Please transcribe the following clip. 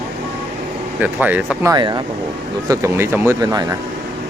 เดี๋ยวถอยสักหน่อยนะครับโอ้โหรู้สึกตรงนี้จะมืดไปหน่อยนะ